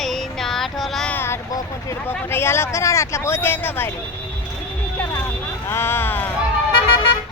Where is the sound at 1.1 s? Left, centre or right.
Left.